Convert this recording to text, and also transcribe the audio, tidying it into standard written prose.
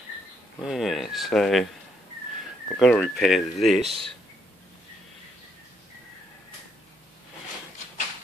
Yeah, so I've got to repair this.